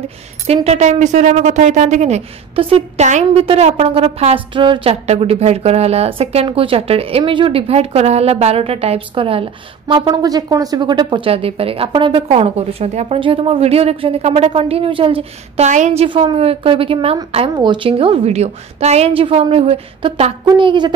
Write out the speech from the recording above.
ତିନିଟା ଟାଇମ୍ ବିଷୟରେ ଆମେ କଥା ହେଇଥାନ୍ତି କି ନାହିଁ? ତ ସେ ଟାଇମ୍ ଭିତରେ ଆପଣଙ୍କର ଫାଷ୍ଟର ଚାରିଟାକୁ ଡିଭାଇଡ଼ କରାହେଲା, ସେକେଣ୍ଡକୁ ଚାରିଟା, ଏମିତି ଯେଉଁ ଡିଭାଇଡ଼ କରାହେଲା, 12ଟା ଟାଇପ୍ସ କରାହେଲା। ମୁଁ ଆପଣଙ୍କୁ ଯେକୌଣସି ବି ଗୋଟେ ପଚାରି ଦେଇପାରେ, ଆପଣ ଏବେ କ'ଣ କରୁଛନ୍ତି? ଆପଣ ଯେହେତୁ ମୋ ଭିଡ଼ିଓ ଦେଖୁଛନ୍ତି, କାମଟା କଣ୍ଟିନ୍ୟୁ ଚାଲିଛି, ତ ING form କହିବେ କି "Ma'am, I am watching your video." ତ ING ଫର୍ମରେ ହୁଏ। ତ ତାକୁ ନେଇକି ଯେତେ।